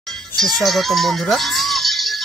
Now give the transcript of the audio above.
সুস্বাগতম বন্ধুরা।